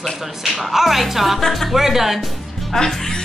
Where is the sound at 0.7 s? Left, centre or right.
Centre.